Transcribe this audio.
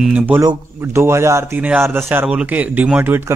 वो लोग 2000, 3000, 10,000 बोल के डिमोटिवेट कर।